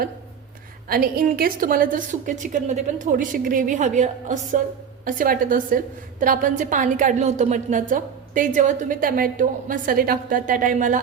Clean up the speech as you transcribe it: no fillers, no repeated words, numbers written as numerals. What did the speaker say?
आणि in case तुम्हाला जर सुके चिकनमध्ये पण थोडीशी ग्रेव्ही हवी असेल असे वाटत असेल तर आपण जे पाणी काढलं होतं मटणाचं ते जेव्हा तुम्ही टमॅटो मसाले टाकता त्या टायमाला.